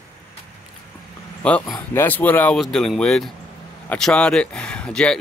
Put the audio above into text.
Well, that's what I was dealing with. I tried it. I jacked